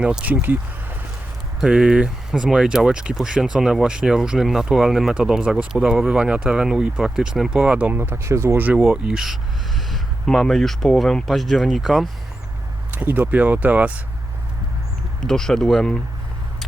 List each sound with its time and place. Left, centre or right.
0.0 s speech: centre
0.4 s speech: right
1.6 s speech: centre
7.9 s speech: right
8.5 s speech: right
8.8 s speech: centre
12.9 s speech: right
15.2 s speech: centre